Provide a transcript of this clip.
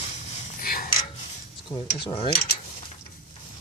It's all right.